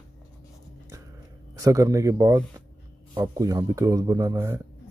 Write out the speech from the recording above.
ऐसा करने के बाद आपको यहाँ भी क्रॉस बनाना है।